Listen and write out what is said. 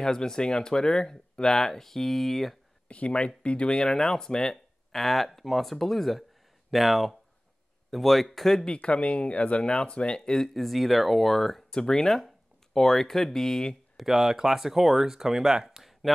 Has been seeing on Twitter that he might be doing an announcement at Monsterpalooza. Now, what could be coming as an announcement is either or Sabrina, or it could be Classic Horrors coming back.